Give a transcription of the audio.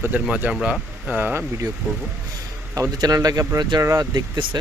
আপনাদের মাঝে আমরা ভিডিও করব। আমাদের চ্যানেলটাকে আপনারা যারা দেখতেছেন।